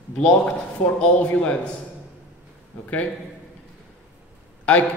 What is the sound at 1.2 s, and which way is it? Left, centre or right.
Speech, left.